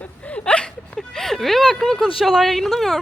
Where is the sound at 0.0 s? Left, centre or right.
Left.